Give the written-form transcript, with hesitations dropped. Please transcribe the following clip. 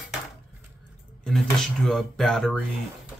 In addition to a battery.